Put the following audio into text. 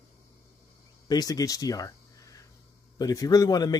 Basic HDR. But if you really want to make